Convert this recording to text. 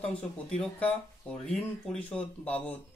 প্রতিরক্ষা ও ঋণ পরিশোধ বাবদ।